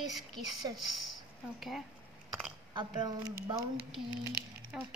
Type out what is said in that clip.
Kisses. Okay. அப்புறம் bounty. Okay.